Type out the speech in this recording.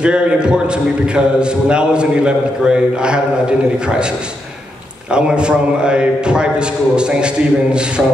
Very important to me because when I was in 11th grade, I had an identity crisis. I went from a private school, St. Stephen's, from